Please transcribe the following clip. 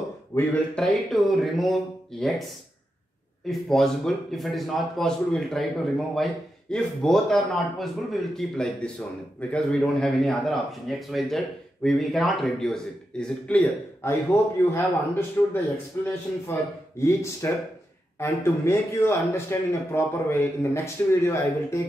We will try to remove X if possible. If it is not possible, we will try to remove Y. If both are not possible, we will keep like this only, because we don't have any other option. X, Y, Z, we cannot reduce it. Is it clear? I hope you have understood the explanation for each step. And to make you understand in a proper way, in the next video I will take